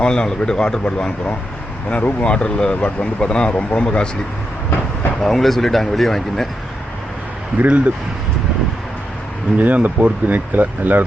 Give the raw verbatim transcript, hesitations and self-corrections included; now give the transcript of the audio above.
நாளில் போய்ட்டு water bottle வாங்க போகிறோம். ஏன்னா ரூப் வாட்டரில் பாட்டில் வந்து பார்த்தோன்னா ரொம்ப ரொம்ப காஸ்ட்லி. அவங்களே சொல்லிட்டாங்க வெளியே வாங்கிக்கின்னு. கிரில்டு இங்கேயும் அந்த போர்க்கு நிற்கலை எல்லா.